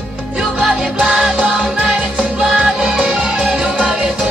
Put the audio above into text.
Ljubav je blago, najveće blago. Ljubav je.